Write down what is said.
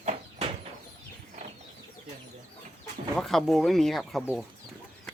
แต่ว่าคาโบไม่มีครับคาโบ